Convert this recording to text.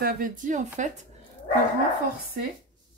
Avais dit en fait, pour renforcer.